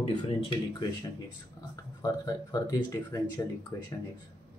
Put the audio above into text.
Differential equation is, for this differential equation is.